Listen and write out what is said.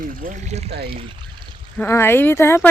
બોલ જતા આવી. હા, આવી તો હે પણ.